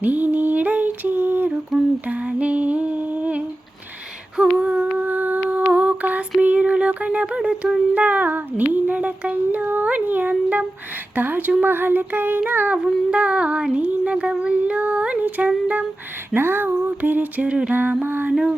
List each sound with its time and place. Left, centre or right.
0.0 s female singing: right
1.7 s a sound: centre
2.0 s humming: right
7.9 s child singing: right
11.1 s speech: right
11.6 s child singing: right
13.1 s a sound: right
16.3 s a sound: right
17.7 s music: right